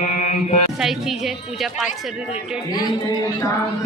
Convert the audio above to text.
सारी चीज है पूजा पाठ से रिलेटेड।